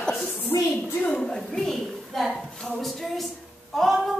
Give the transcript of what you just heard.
We do agree that posters on the